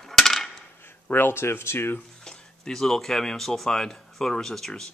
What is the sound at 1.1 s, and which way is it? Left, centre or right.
Speech, left.